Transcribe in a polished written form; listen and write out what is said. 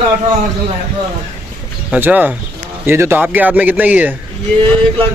18,000 चल रहा है, 18,000। अच्छा, ये जो तो आपके हाथ में कितने की है? ये 1 लाख।